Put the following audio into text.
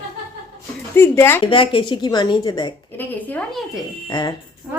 তুই দেখ দেখ এসে কি বানিয়েছে দেখ। এটা কেসি বানিয়েছে? হ্যাঁ।